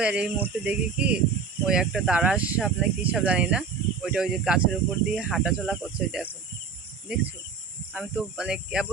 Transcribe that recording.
আর এই মুহূর্তে দেখি কি ওই একটা দাঁড়াস সাপ না কি সাপ জানি না, ওইটা ওই যে গাছের উপর দিয়ে হাঁটাচলা করছে, দেখো, দেখছো? আমি তো মানে।